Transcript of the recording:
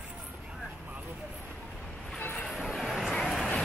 马路。